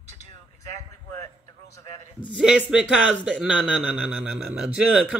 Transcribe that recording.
To do exactly what the rules of evidence. Just because no. Judge, come.